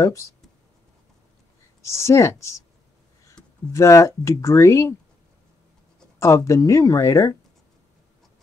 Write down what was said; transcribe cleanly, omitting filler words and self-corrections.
Since the degree of the numerator